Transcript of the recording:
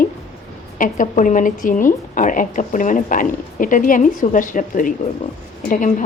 1 cup পরিমাণে চিনি আর 1 cup পরিমাণে পানি। এটা দিয়ে আমি সুগার সিরাপ তৈরি করব। এটাকে আমি